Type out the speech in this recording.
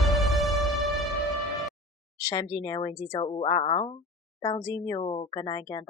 ရှမ်းပြည်နယ်ဝန်ကြီးချုပ် ဦးအောင်အောင် တောင်ကြီးမြို့ ကနိုင်ကန်။